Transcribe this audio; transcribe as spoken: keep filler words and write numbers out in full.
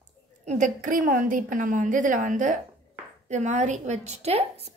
இந்த க்ரீமை வந்து இப்போ நம்ம வந்து இதில் வந்து இது மாதிரி வச்சுட்டு.